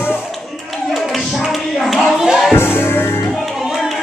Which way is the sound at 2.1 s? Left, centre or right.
Centre.